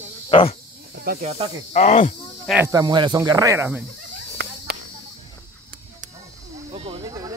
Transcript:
Ataque, ataque. Estas mujeres son guerreras, men.